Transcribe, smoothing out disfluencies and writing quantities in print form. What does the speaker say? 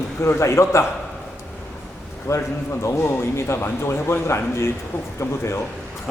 목표를 다 이뤘다. 그 말을 듣는 순간 너무 이미 다 만족을 해버린 건 아닌지 조금 걱정도 돼요.